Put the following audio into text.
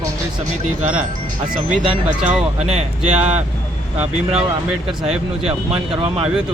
કોંગ્રેસ સમિતિ દ્વારા આ સંવિધાન બચાવો અને જે આ ભીમરાવ આંબેડકર સાહેબનું જે અપમાન કરવામાં આવ્યું હતું.